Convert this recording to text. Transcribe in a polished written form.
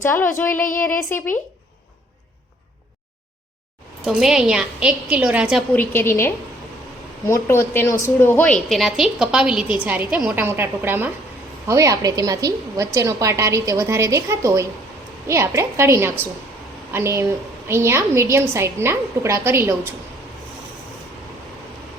ચાલો જોઈ લઈએ રેસીપી. તો મેં અહીંયા 1 કિલો રાજાપુરી કેરીને મોટો તેનો સૂડો હોય તેનાથી કપાવી લીધી છે આ રીતે મોટા મોટા ટુકડામાં. હવે આપણે તેમાંથી વચ્ચેનો પાર્ટ આ રીતે વધારે દેખાતો હોય એ આપણે કાઢી નાખશું અને અહીંયા મીડિયમ સાઇઝના ટુકડા કરી લઉં છું.